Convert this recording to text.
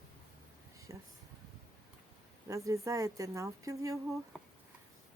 Зараз. Розрізаєте навпіл його.